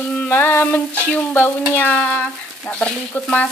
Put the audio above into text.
Mencium baunya, nggak perlu ikut masak.